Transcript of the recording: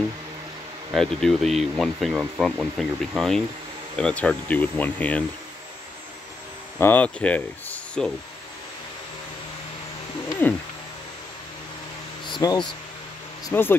I had to do the one finger on front, one finger behind, and that's hard to do with one hand. Okay, so smells like